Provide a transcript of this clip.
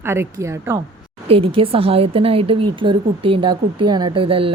അരയ്ക്കുക കേട്ടോ. എനിക്ക് സഹായത്തിനായിട്ട് വീട്ടിലൊരു കുട്ടിയുണ്ട്. ആ കുട്ടിയാണ് കേട്ടോ ഇതെല്ലാം.